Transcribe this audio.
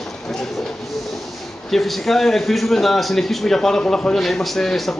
Και φυσικά ελπίζουμε να συνεχίσουμε για πάρα πολλά χρόνια να είμαστε στα